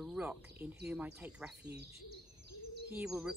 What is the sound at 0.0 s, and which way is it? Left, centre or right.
Speech, centre.